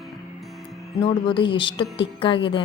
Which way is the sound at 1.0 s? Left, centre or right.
Left.